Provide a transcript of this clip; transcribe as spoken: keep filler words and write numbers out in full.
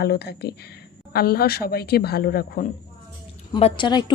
ভালো থাকে। আল্লাহ সবাইকে ভালো রাখুন। বাচ্চারা একটু।